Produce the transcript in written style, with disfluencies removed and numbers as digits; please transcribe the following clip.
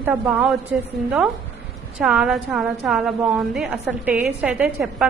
ఎంత బాగా వచ్చేసిందో, చాలా చాలా చాలా బాగుంది. అసలు టేస్ట్ అయితే చెప్ప.